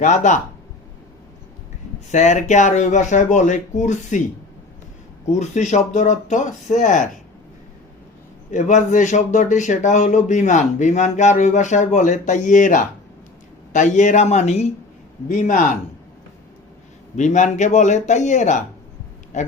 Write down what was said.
গাদা। স্যারকে আরবি ভাষায় বলে কুরসি। কুরসি শব্দের অর্থ চেয়ার। এবার যে শব্দটি সেটা হলো বিমান। বিমানকে আরবি ভাষায় বলে তাইয়েরা। তাইয়েরা মানে বিমান। বিমানকে বলে তাইয়েরা।